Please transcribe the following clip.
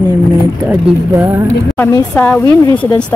Ito, diba? Kami sa Win Residence.